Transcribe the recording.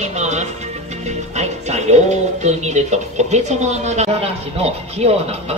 ます。はい、さあよーく見るとおへその穴がアザラシの器用な。